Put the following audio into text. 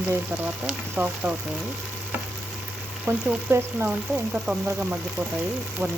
అయిన తర్వాత సాఫ్ట్ అవుతాయి. కొంచెం ఉప్పు వేసుకున్నామంటే ఇంకా తొందరగా మగ్గిపోతాయి.